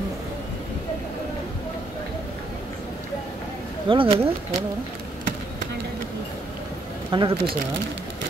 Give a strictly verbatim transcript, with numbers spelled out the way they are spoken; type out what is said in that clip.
எவ்வளோங்க அது? எவ்வளோ வரும்? ஹண்ட்ரட் ருபீஸா?